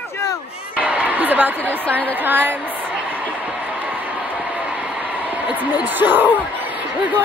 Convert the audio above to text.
He's about to do Sign of the Times. It's mid-show. We're going.